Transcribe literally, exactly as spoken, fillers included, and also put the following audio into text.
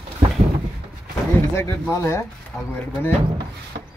ये रिजेक्टेड माल है, ಹಾಗೂ ಎರಡು ಬನೆ.